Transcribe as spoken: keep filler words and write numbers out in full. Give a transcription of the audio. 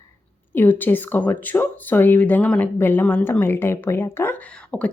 Use చేసుకోవచ్చు. So ఈ విధంగా మనకు బెల్లం అంతా మెల్ట్ అయిపోయాక ఒక.